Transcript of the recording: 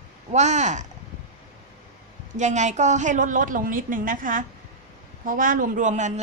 ว่า ยังไงก็ให้ลดลงนิดนึงนะคะ เพราะว่ารวมๆกัน